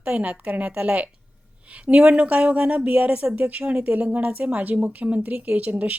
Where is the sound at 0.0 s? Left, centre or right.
Right.